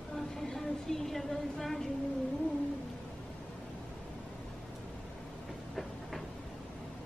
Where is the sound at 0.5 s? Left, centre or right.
Centre.